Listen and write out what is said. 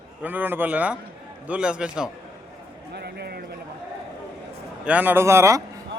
రెండు రెండు పళ్ళేనా? దూళ్ళు వేసుకొచ్చినావు. ఏమన్నా అడుగుతున్నారా?